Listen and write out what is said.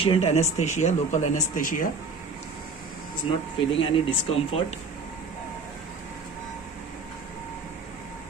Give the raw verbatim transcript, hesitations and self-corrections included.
Anesthesia, local anesthesia, is not feeling any discomfort.